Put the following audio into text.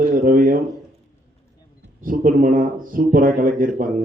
ரவியும் சூப்பர்மேனாக சூப்பராக கலக்கியிருப்பாங்க.